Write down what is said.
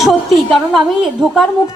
সত্যি, কারণ আমি ঢোকার মুখ।